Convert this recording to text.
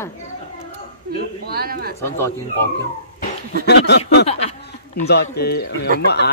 Txhob ntxo ces nqos kiag. Ntxo ces muab av.